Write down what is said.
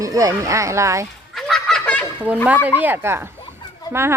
มีเอื้อยมีอ้ายหลาย ขบวนมาแต่เวียกอะ มา